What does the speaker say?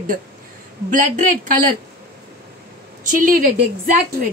Blood red colour, chilli red, exact red.